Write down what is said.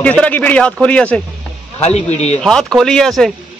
किस तरह की बीड़ी? हाथ खोली ऐसे? खाली बीड़ी है। हाथ खोली है ऐसे?